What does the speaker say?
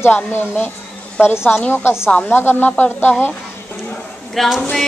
जाने में परेशानियों का सामना करना पड़ता है। ग्राउंड में।